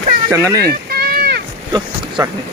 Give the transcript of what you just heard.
Jangan ini. Tuh, sah nih.